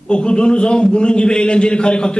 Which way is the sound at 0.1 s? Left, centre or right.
Left.